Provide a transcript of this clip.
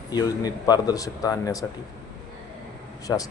योजनेत पारदर्शकता आणण्यासाठी.